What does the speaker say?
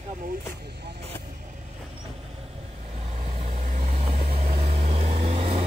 მოვიფიქრე სხვანაირად.